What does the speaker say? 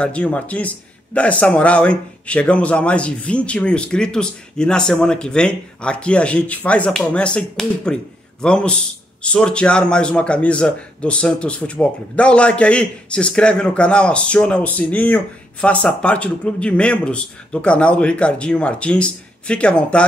Ricardinho Martins. Dá essa moral, hein? Chegamos a mais de 20 mil inscritos e na semana que vem aqui a gente faz a promessa e cumpre. Vamos sortear mais uma camisa do Santos Futebol Clube. Dá o like aí, se inscreve no canal, aciona o sininho, faça parte do clube de membros do canal do Ricardinho Martins. Fique à vontade.